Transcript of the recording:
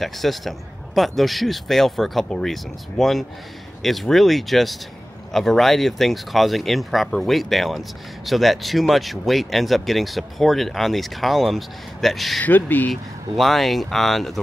system. But those shoes fail for a couple reasons. One is really just a variety of things causing improper weight balance, so that too much weight ends up getting supported on these columns that should be lying on the